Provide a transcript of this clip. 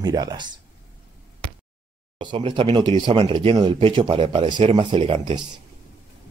Miradas. Los hombres también utilizaban relleno en el pecho para parecer más elegantes.